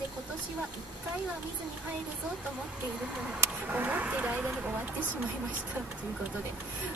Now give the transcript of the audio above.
今年は1回は見ずに入るぞと思っている間に終わってしまいましたということで。